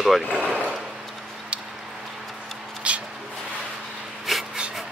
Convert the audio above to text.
Ладненько.